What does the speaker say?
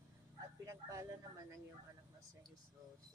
At pinagpala naman ang iyong anak na si Jesus.